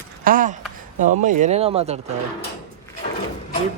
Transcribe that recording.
ಹಾ, ನಮ್ಮಮ್ಮ ಏನೇನೋ ಮಾತಾಡ್ತಾರೆ. ಗುಡ್.